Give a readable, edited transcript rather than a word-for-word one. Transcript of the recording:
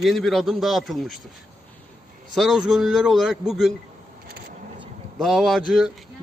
Yeni bir adım daha atılmıştır. Saroz Gönüllüleri olarak bugün davacı